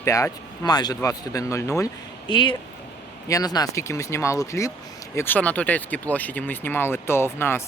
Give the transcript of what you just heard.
5, майже 21:00. І я не знаю, скільки ми знімали кліп. Якщо на Турецькій площаді ми знімали, то в нас.